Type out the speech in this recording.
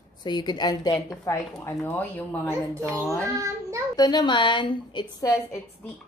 So you could identify kung ano yung mga nandun. Ito naman, it says it's the